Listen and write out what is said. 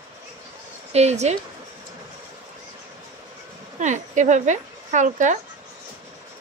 এই যে, হ্যাঁ, এভাবে হালকা।